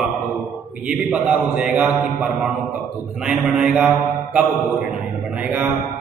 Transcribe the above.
आपको ये भी पता हो जाएगा कि परमाणु कब तो धनायन बनाएगा, कब वो ऋणायन बनाएगा।